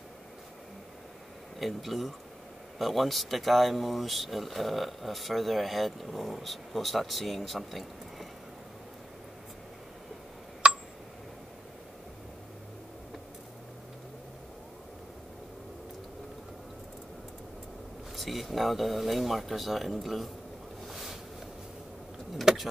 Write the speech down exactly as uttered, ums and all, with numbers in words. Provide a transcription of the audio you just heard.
in blue. But once the guy moves, uh, uh, uh, further ahead, we'll, we'll start seeing something. See, now the lane markers are in blue. Let me try.